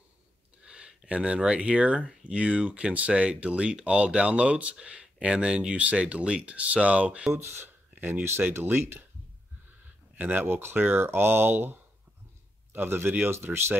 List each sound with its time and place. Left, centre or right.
0.7 s speech: centre
7.4 s speech: right
10.1 s speech: right
10.4 s speech: right